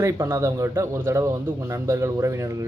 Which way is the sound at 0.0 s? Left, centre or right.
Right.